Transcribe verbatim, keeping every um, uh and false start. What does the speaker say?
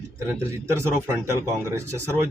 त्यानंतर इतर सर्व फ्रंटल काँग्रेसच्या सर्व.